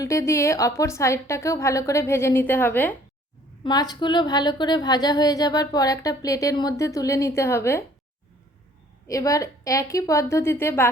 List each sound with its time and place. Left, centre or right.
0.0 s a woman's voice: centre
9.0 s a woman's voice: centre